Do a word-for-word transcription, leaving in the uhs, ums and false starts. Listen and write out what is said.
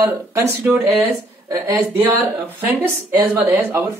Considered as as they are friends as well as our.